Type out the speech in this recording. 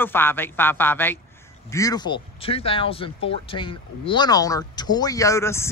58558. Beautiful 2014 one owner Toyota.